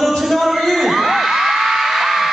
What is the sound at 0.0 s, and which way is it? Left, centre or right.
Whoop, centre.